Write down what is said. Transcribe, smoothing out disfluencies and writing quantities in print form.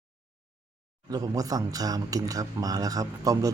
แล้วผมก็สั่งชามากินครับมาแล้วครับต้มเลือด